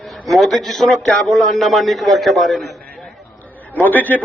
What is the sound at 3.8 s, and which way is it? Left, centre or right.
Speech, left.